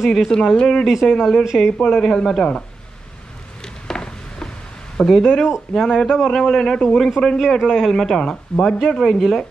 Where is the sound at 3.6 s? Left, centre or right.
Centre.